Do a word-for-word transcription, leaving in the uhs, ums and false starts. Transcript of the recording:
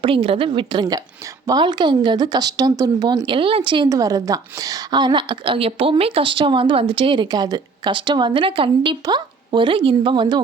அப்படிங்கிறத விட்டுருங்க. வாழ்க்கைங்கிறது கஷ்டம் துன்பம் எல்லாம் சேர்ந்து வர்றது தான். ஆனால் எப்போவுமே கஷ்டம் வந்து வந்துகிட்டே இருக்காது. கஷ்டம் வந்துன்னா கண்டிப்பாக ஒரு இன்பம் வந்து.